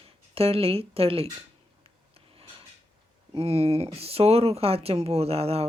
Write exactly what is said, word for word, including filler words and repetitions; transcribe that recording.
தெளி தெளி. சோறு காய்ச்சும் போது, அதாவது.